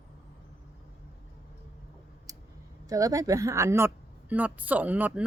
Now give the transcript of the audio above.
เจ้าเอ้ย ไปหาน็อต น็อตสองน็อต